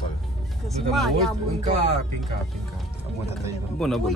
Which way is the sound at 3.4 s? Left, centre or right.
Centre.